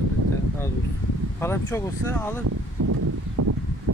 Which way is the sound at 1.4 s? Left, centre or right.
Centre.